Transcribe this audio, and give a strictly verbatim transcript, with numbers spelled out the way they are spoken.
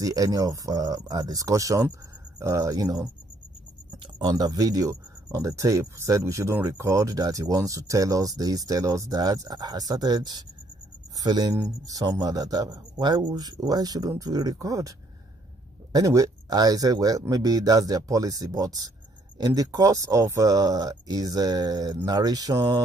See any of uh, our discussion, uh, you know, on the video, on the tape, said we shouldn't record, that he wants to tell us this, tell us that. I started feeling somehow that, uh, why, why shouldn't we record? Anyway, I said, well, maybe that's their policy. But in the course of uh, his uh, narration,